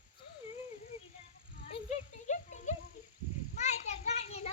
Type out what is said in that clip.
माझ्या गाणीला.